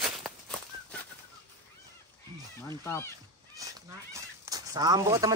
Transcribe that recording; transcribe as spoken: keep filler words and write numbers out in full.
Mantap. Sambo teman.